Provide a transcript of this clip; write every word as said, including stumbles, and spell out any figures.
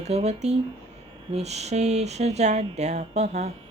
Bhagwati निःशेषजाड्यापहा.